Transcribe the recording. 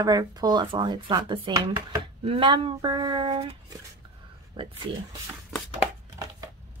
I pull, as long as it's not the same member. Let's see.